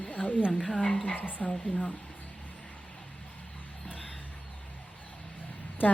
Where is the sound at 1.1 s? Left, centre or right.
Left.